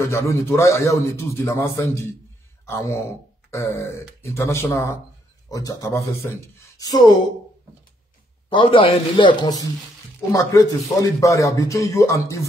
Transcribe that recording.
Ọjà lónìí tó ráyà àyà òní Tuesday la máa send àwọn international ọjà tá a bá fẹ́ send. So powder yẹn ní lẹ́ẹ̀kan sí, ó máa create a solid barrier between you and evil.